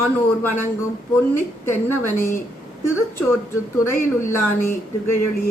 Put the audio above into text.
வானோர் வணங்கும் பொன்னித் தென்னவனே திருச்சோற்று துறையிலுள்ளானே திகழொளி.